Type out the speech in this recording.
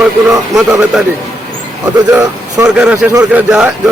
কোনো মাথা ব্যথা নেই। অথচ সরকার আসে, সরকার যায়।